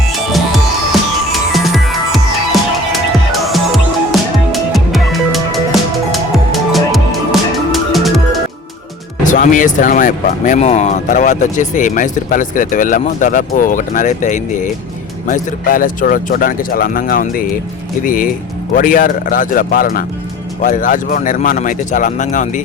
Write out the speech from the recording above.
స్వామి శరణమయ్యప్ప. మేము తర్వాత వచ్చేసి మైసూర్ ప్యాలెస్కి అయితే వెళ్ళాము. దాదాపు 1:30 అయితే అయింది. మైసూర్ ప్యాలెస్ చూడడానికి చాలా అందంగా ఉంది. ఇది వడియార్ రాజుల పాలన, వారి రాజభవన్ నిర్మాణం అయితే చాలా అందంగా ఉంది.